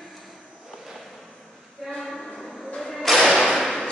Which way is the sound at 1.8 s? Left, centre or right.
Centre.